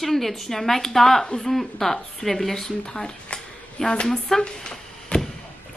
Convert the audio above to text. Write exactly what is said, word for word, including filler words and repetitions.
Diye düşünüyorum. Belki daha uzun da sürebilir şimdi tarih yazması.